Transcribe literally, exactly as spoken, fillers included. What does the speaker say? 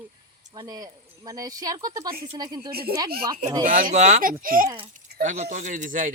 মানে মানে শেয়ার করতে পারতেছি না, কিন্তু ওটা দেখবো আপনারা। হ্যাঁ। হ্যাঁ। তরকারি দিছে।